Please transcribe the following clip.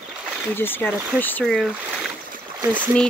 You just gotta push through this knee.